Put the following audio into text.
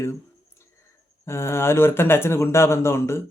എഴുതും. അതിലൊരുത്തന്റെ അച്ഛന് ഗുണ്ടാബന്ധമുണ്ട്.